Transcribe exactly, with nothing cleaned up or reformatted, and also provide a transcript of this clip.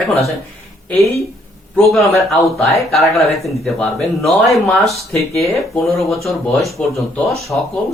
এখন আসেন, এই প্রোগ্রামের আওতায় কারা কারা ভ্যাকসিন দিতে পারবেন। নয় মাস থেকে পনেরো বছর বয়স পর্যন্ত সকল।